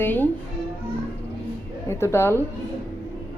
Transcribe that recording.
এই তো ডাল।